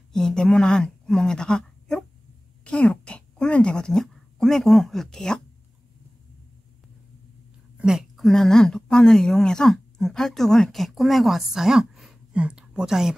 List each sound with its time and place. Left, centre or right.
0.1 s speech: centre
2.6 s a sound: centre
7.7 s a woman's voice: centre